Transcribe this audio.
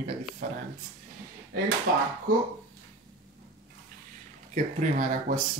Differenza. E il pacco, che prima era questo.